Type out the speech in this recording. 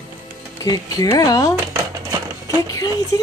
Good girl. Good girl, you did.